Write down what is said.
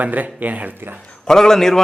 ಬಂದರೆ ಏನು ಹೇಳ್ತೀರಾ? ಕೊಳಗಳ ನಿರ್ವಹಣೆ.